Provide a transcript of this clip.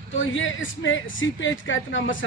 तो ये इसमें सीपेज का इतना मसला।